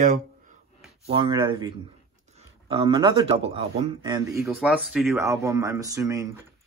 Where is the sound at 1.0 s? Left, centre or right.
Centre.